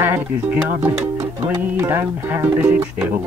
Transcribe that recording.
Is gone, we don't have to sit still.